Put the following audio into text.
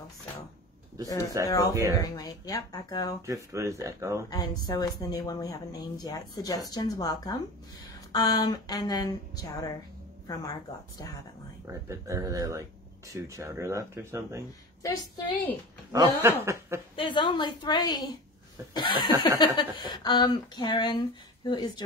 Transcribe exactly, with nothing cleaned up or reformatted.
So they're, This is Echo they're all here. figuring weight. Yep, Echo. Driftwood is Echo. And so is the new one we haven't named yet. Suggestions welcome. Um, and then Chowder from our Gots to Have It line. Right, but are there like two Chowder left or something? There's three. Oh. No, there's only three. um, Karen, who is